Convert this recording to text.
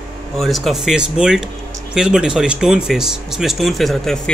और इसका face bolt नहीं sorry stone face, इसमें स्टोन फेस रहता है।